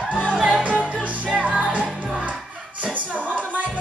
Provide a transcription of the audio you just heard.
Voulez-vous coucher avec moi? Ce soir.